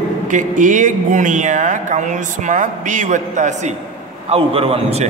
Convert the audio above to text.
કે એ ગુણ્યા કૌંસમાં બી વત્તા સી, આવું કરવાનું છે.